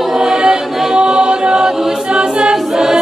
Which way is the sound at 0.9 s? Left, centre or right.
Right.